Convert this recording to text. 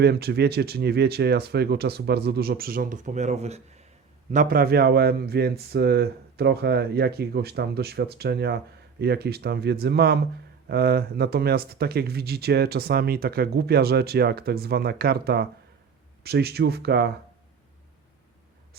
Wiem, czy wiecie, czy nie wiecie, ja swojego czasu bardzo dużo przyrządów pomiarowych naprawiałem, więc trochę jakiegoś tam doświadczenia, jakiejś tam wiedzy mam. Natomiast tak jak widzicie, czasami taka głupia rzecz jak tak zwana karta przejściówka.